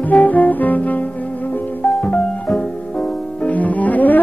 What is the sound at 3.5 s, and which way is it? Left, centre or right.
Music, left.